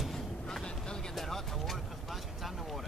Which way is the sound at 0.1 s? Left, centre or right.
Centre.